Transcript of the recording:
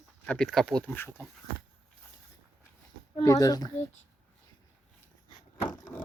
А під капотом що там? Не можу Підожди. відкрити.